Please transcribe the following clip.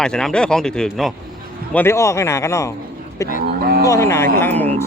ายสนามเด้อของถึกๆเนาะ บนไปอ้อข้างหน้ากันเนาะไป อ้อข้างหน้าข้างหลังมอง